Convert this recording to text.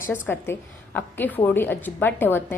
करते. अख्खी फोडी अजिबात ठेवत नाही.